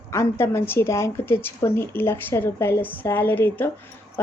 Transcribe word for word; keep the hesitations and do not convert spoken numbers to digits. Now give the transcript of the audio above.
అంత మంచి ర్యాంకు తెచ్చుకొని లక్ష రూపాయల శాలరీతో.